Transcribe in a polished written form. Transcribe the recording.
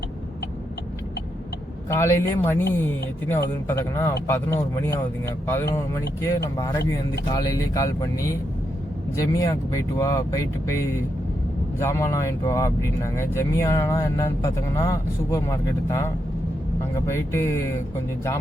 காலையிலே மணி எத்தனை ஆகுதுன்னு பார்த்தாங்கன்னா 11 மணி ஆகுதுங்க. 11 மணிக்கே நம்ம அரபி வந்து காலையிலே கால் பண்ணி ஜமியாவுக்கு போயிட்டு வா, போயிட்டு போய் ஜாமான்லாம் வாங்கிட்டு வா அப்படின்னாங்க. ஜமியானா என்னன்னு பார்த்தாங்கன்னா சூப்பர் மார்க்கெட்டு தான். அங்கே போயிட்டு கொஞ்சம் ஜாமான்.